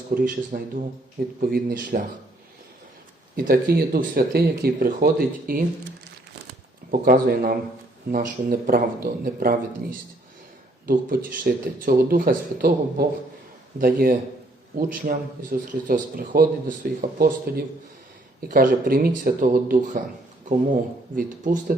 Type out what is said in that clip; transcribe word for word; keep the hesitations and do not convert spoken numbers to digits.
Скоріше знайду відповідний шлях. І такий є Дух Святий, який приходить і показує нам нашу неправду, неправедність. Дух Потішитель. Цього Духа Святого Бог дає учням. Ісус Христос приходить до своїх апостолів і каже: прийміть Святого Духа, кому відпустите.